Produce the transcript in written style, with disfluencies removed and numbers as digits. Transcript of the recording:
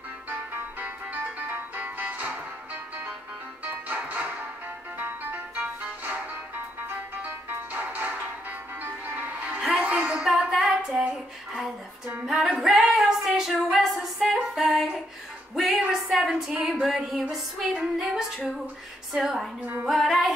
I think about that day I left him at a Greyhound station west of Santa Fe. We were 17, but he was sweet and it was true. Still I knew what I